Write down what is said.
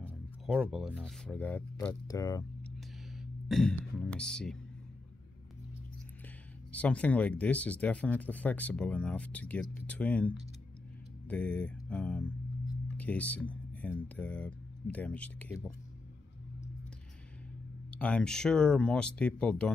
horrible enough for that, but let me see. Something like this is definitely flexible enough to get between the casing and damage the cable. I'm sure most people don't